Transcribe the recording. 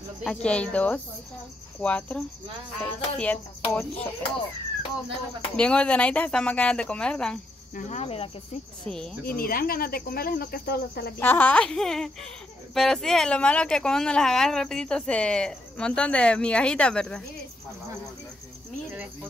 Aquí hay 2, 4, 6, 7, 8 pedazos. Bien ordenaditas, están más ganas de comer, Dan. Ajá, ¿verdad que sí? Sí. Y ni dan ganas de comerlas, sino que todo lo está bien. Ajá. Pero sí, lo malo es que cuando uno las agarra rapidito se montón de migajitas, ¿verdad? Mire.